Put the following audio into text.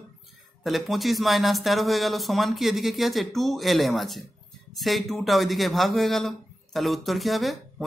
তাহলে 25 মাইনাস 13 হয়ে গেল, সমান কি এদিকে কি আছে? 2 LM আছে, সেই 2টা ওইদিকে ভাগ হয়ে গেল। তাহলে উত্তর কী হবে?